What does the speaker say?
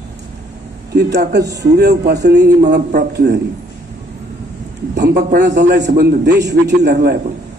ती ताकद सूर्य उपासनेने मला प्राप्त झाली. भंपकपणा चाललाय, सबंध देश वेठील धरलाय आपण.